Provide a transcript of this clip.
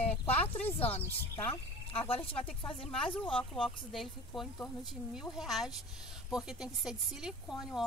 4 exames, tá? Agora a gente vai ter que fazer mais o óculos. O óculos dele ficou em torno de R$ 1.000, porque tem que ser de silicone o